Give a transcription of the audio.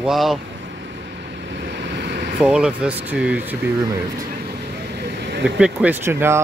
While for all of this to be removed. The big question now